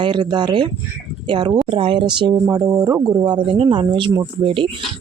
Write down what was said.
ರಾಯರಿದ್ದಾರೆ. ಯಾರು ರಾಯರ ಸೇವೆ ಮಾಡುವವರು ಗುರುವಾರ ದಿನ ನಾನ್ ವೆಜ್ ಮುಟ್ಟಬೇಡಿ.